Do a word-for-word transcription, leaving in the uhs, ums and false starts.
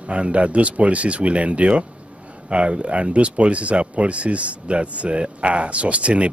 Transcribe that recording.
And that those policies will endure, uh, and those policies are policies that uh, are sustainable.